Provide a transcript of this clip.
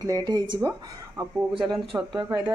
Late ହେଇଯିବ। ଆଉ ପୁଅକୁ ଚାଲନ୍ତୁ ଛତୁଆ ଖୁଆଇଦେବା।